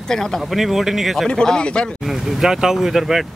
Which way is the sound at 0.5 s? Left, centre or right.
Centre.